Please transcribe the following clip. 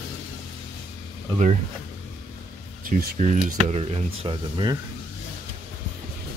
Other two screws that are inside the mirror.